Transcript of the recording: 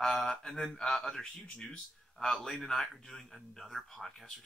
And then other huge news, Lane and I are doing another podcast. We're